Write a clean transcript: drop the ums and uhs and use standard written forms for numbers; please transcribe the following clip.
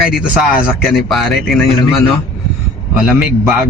Dito sa sasakyan ni pare, tingnan niyo naman, no. Malamig, bago.